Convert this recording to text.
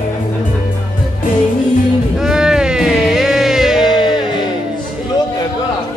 Hey!